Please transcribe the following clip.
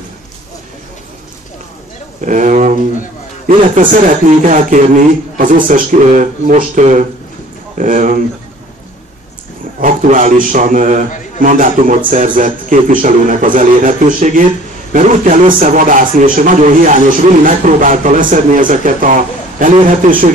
Illetve szeretnénk elkérni az összes most aktuálisan mandátumot szerzett képviselőnek az elérhetőségét, mert úgy kell összevadászni, és nagyon hiányos, Vili megpróbálta leszedni ezeket az elérhetőségeket.